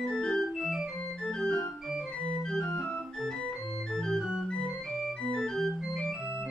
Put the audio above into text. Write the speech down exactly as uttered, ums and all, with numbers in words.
(no speech)